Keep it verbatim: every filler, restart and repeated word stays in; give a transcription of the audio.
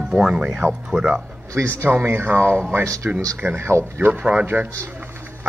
Vornle helped put up. Please tell me how my students can help your projects.